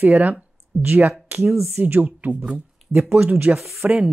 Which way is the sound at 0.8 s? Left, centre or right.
Right.